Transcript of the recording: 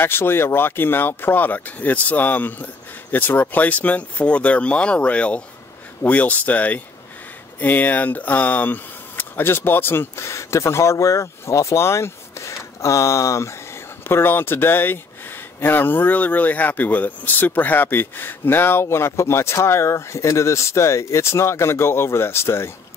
Actually a RockyMount product. It's a replacement for their monorail wheel stay, and I just bought some different hardware offline, put it on today, and I'm really, really happy with it. Super happy. Now when I put my tire into this stay, it's not going to go over that stay.